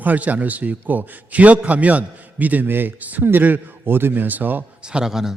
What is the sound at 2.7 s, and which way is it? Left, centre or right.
A man's voice, right.